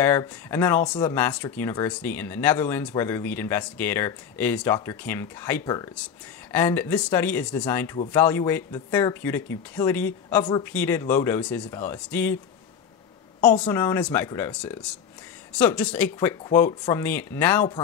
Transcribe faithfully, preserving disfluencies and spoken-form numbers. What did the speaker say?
And then also the Maastricht University in the Netherlands, where their lead investigator is Doctor Kim Kuipers. And this study is designed to evaluate the therapeutic utility of repeated low doses of L S D, also known as microdoses. So just a quick quote from the now